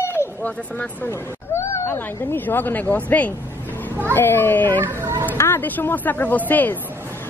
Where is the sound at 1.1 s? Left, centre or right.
Left.